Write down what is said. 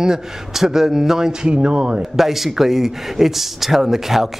To the 99. Basically, it's telling the calculator.